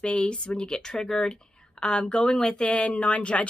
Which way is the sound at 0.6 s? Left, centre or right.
Left.